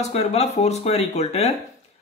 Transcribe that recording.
Square பதிலாக 4 square equal to.